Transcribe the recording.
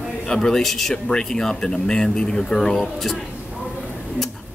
A relationship breaking up and a man leaving a girl. Just.